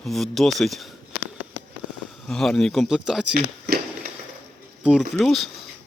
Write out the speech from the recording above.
В досить гарній комплектації. Pur Plus.